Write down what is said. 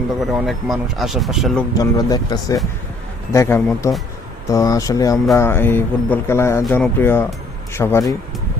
করে অনেক মানুষ, আশেপাশের লোকজনরা দেখতেছে দেখার মতো। তো আসলে আমরা এই ফুটবল খেলা জনপ্রিয় সবারই।